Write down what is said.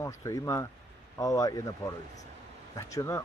Što ima ova jedna porodica. Znači,